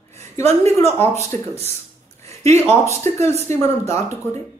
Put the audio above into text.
ఇవన్నీ కూడా ఆబ్స్టికల్స్. ఈ ఆబ్స్టికల్స్ని మనం దాటుకొని